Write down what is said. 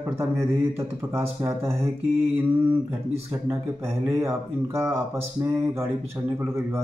पड़ताल में यदि तथ्य प्रकाश में आता है कि इस घटना के पहले इनका आपस में गाड़ी पर चढ़ने को लेकर विवाद।